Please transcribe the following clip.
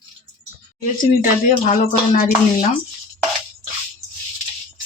চিনিটা দিয়ে ভালো করে নাড়িয়ে নিলাম।